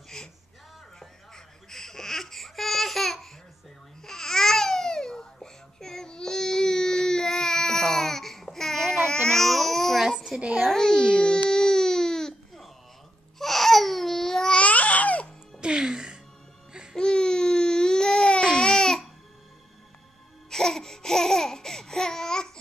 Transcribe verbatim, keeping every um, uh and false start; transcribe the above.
Oh, you're not gonna roll for us today, are you?